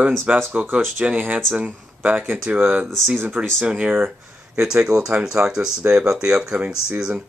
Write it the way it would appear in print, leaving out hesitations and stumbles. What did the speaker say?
Women's basketball coach Jenny Hansen back into the season pretty soon here. Going to take a little time to talk to us today about the upcoming season.